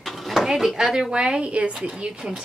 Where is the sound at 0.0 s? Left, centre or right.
Centre.